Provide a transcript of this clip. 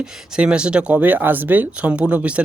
সেই মেসেজটা কবে আসবে সম্পূর্ণ বিস্তারিত।